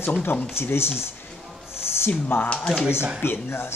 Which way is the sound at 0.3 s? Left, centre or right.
Left.